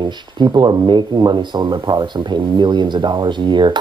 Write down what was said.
People are making money selling my products. I'm paying millions of dollars a year.